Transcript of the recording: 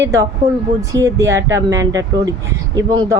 দখল বুঝিয়ে দেওয়াটা ম্যান্ডেটরি এবং।